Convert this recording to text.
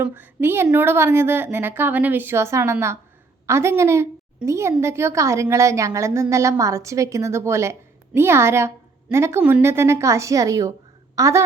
നീ എന്നോട് പറഞ്ഞത് നിനക്ക് അവനെ വിശ്വാസമാണെന്നാ. അതെങ്ങനെ? നീ എന്തൊക്കെയോ കാര്യങ്ങൾ ഞങ്ങളിൽ നിന്നെല്ലാം മറച്ചു വെക്കുന്നത് പോലെ. നീ ആരാ? നിനക്ക് മുന്നേ തന്നെ കാശി അറിയോ? അതാണ്.